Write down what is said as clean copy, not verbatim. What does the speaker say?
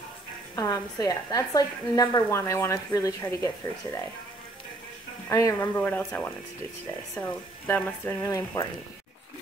So yeah, that's like number one I want to really try to get through today. I don't even remember what else I wanted to do today, so that must have been really important.